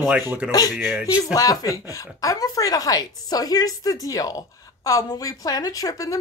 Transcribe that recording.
Like looking over the edge. He's laughing. I'm afraid of heights. So here's the deal. When we plan a trip in the